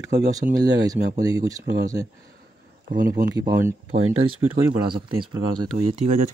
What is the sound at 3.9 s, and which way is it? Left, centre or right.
Speech, right.